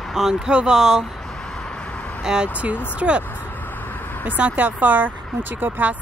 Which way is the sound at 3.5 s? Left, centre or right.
Left.